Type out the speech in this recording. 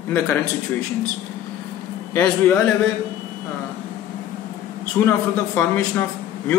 in the current situations. As we all aware, soon after the formation of new